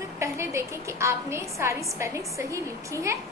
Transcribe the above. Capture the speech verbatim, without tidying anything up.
पहले देखें कि आपने सारी स्पेलिंग सही लिखी है।